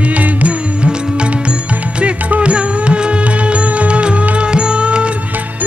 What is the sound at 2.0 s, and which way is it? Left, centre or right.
Music, right.